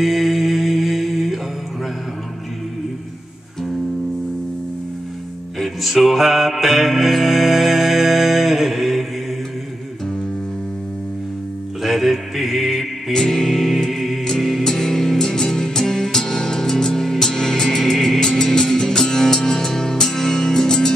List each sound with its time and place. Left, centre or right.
0.0 s music: centre
5.6 s music: centre
11.8 s music: centre
13.1 s music: centre
14.2 s music: centre